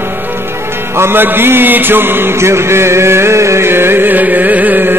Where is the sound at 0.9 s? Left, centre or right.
Right.